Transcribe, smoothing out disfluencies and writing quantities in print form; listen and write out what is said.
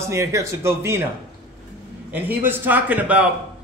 Bosnia-Herzegovina. And he was talking about